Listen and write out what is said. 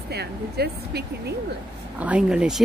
Understand. Just speak in English. 아, English.